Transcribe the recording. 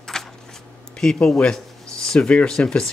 People with severe